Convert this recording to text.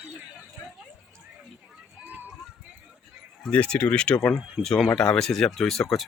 વિદેશથી ટુરિસ્ટો પણ જોવા માટે આવે છે, જે આપ જોઈ શકો છો.